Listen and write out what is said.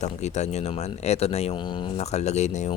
Kita nyo naman, eto na yung nakalagay na yung